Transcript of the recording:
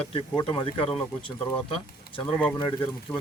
Party కూటమి అధికారంలోకి వచ్చిన తర్వాత చంద్రబాబు నాయుడు గారు ముఖ్యమంత్రి.